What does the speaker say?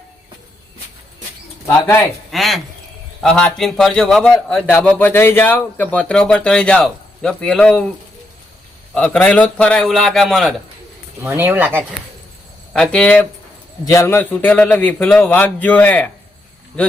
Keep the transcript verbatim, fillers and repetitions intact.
બાગાઈ. હે. આ હાથવીને ફરજો, બરાબર? હવે ધાબા પર ચડી જાઓ કે પત્રો પર ચડી જાઓ, જો પેલો અકરાયેલો જ ફરાય એવું લાગે મને તો. મને એવું લાગે છે. આ કે જેલમાં છૂટેલો એટલે વિફેલો વાઘ જો હે. જો.